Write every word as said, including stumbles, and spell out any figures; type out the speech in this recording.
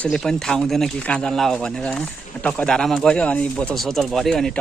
कसैले पनि थाहा हुँदैन कि कहाँ जान लाग्यो भनेर होइन। टक्क धारामा गयो अनि बोतल सोतल भऱ्यो अनि।